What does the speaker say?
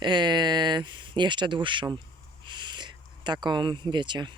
Jeszcze dłuższą. Taką, wiecie.